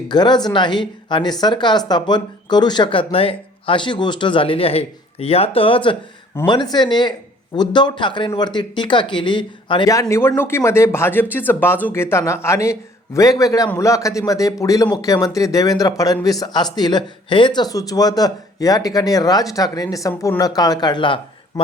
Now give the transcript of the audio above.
गरज नाही आणि सरकार स्थापन करू शकत नाही अशी गोष्ट झालेली आहे. यातच मनसेने उद्धव ठाकरेंवरती टीका केली आणि या निवडणुकीमध्ये भाजपचीच बाजू घेताना आणि वेगवेगळ्या मुलाखतीमध्ये पुढील मुख्यमंत्री देवेंद्र फडणवीस असतील हेच सुचवत या ठिकाणी राज ठाकरेंनी संपूर्ण काळ काढला.